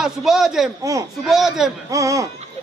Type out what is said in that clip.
சுபோஜயம். சுபோஜயம்.